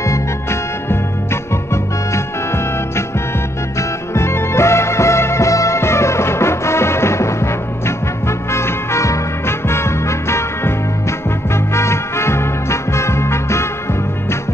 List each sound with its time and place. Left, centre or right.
0.0 s music: left
4.1 s music: left